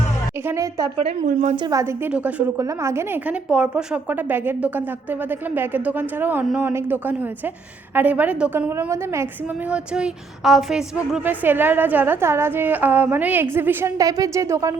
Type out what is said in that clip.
এখানে তারপরে মূল মঞ্চের বাদিক দিয়ে ঢোকা শুরু করলাম। আগে না এখানে পরপর সবকটা ব্যাগের দোকান থাকতো, এবার দেখলাম ব্যাগের দোকান ছাড়াও অন্য অনেক দোকান হয়েছে। আর এবারে দোকানগুলোর মধ্যে ম্যাক্সিমামই হচ্ছে ওই ফেসবুক গ্রুপের সেলাররা যারা, তারা যে মানে ওই এক্সিবিশন টাইপের যে দোকান।